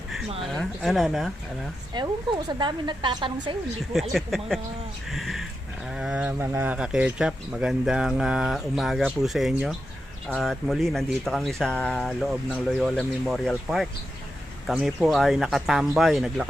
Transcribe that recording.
Mga Ah, ano? Ewan ko, sa dami nagtatanong sa'yo, hindi ko alam kung mga. Mga kaketchup, magandang umaga po sa inyo. At muli, nandito kami sa loob ng Loyola Memorial Park. Kami po ay nakatambay, naglakad.